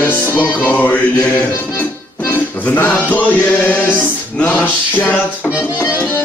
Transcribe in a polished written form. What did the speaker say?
Spokojnie, w NATO jest nasz świat.